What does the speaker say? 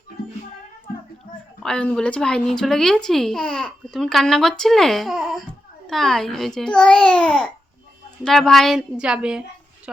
অয়ন বলেছে ভাই নিয়ে চলে গিয়েছি, তুমি কান্না করছিলে? তাই ওই যে দাঁড়া, ভাই যাবে।